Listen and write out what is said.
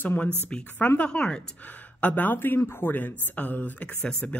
Someone speak from the heart about the importance of accessibility.